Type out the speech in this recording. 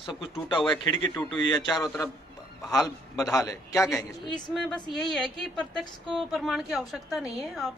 सब कुछ टूटा हुआ है, खिड़की टूटी हुई है, चारों तरफ हाल बदहाल है, क्या कहेंगे इसमें? इसमें बस यही है कि प्रत्यक्ष को प्रमाण की आवश्यकता नहीं है। आप।